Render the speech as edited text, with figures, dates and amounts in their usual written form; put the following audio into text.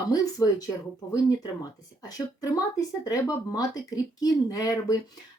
А ми, в свою чергу, повинні триматися. А щоб триматися, треба мати кріпкі нерви.